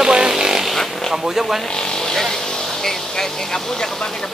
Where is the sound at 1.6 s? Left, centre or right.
Left.